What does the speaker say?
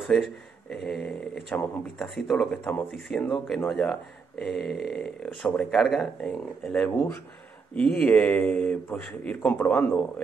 Entonces, echamos un vistacito a lo que estamos diciendo, que no haya sobrecarga en el e-bus y pues ir comprobando.